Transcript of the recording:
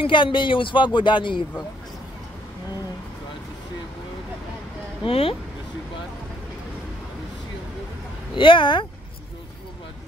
Can be used for good and evil. Hmm? Yeah.